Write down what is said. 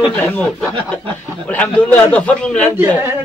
المحمول، والحمد لله هذا فضل من عند.